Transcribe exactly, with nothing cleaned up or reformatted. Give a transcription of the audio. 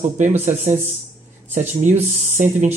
Poupemos sete mil cento e vinte.